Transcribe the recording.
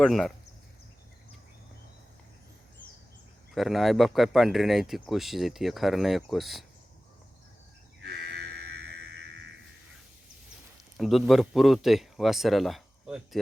पडणार, कारण आईबाप काय पांढरी नाही, ती कोशीच आहे ती, एक हरण एक कोस. दूध भरपूर होतंय वासराला. ते.